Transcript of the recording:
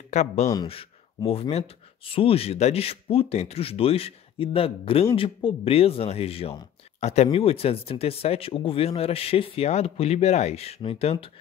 Cabanos. O movimento surge da disputa entre os dois e da grande pobreza na região. Até 1837, o governo era chefiado por liberais. No entanto,